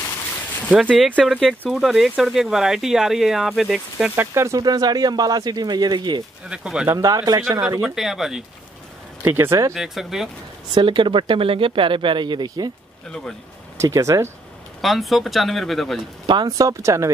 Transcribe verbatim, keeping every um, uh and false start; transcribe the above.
वैसे एक से बढ़ के एक सूट और एक से बढ़ के एक वैरायटी आ रही है यहाँ पे, देख सकते हैं टक्कर suit and sari Ambala city में। ये देखिए ये देखो भाजी, दमदार कलेक्शन आ रही है। दुपट्टे हैं भाजी। ठीक है सर, देख सकते हो सिल्क के दुपट्टे मिलेंगे प्यारे प्यारे। ये देखिए। चलो भाजी। ठीक है सर, पाँच सौ पचानवे रुपए का भाजी। पाँच सौ पचानवे।